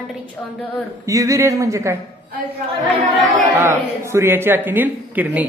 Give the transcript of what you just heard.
Reach on the earth. UV rays म्हणजे काय? हा, सूर्याची अतिनील किरणे.